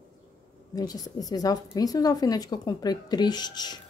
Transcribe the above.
Gente, pensa os alfinetes que eu comprei triste.